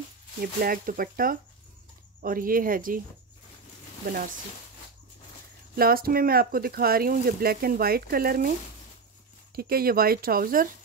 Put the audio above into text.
ये ब्लैक दुपट्टा और ये है जी बनारसी। लास्ट में मैं आपको दिखा रही हूँ ये black and white colour में, ठीक है। ये वाइट ट्राउज़र।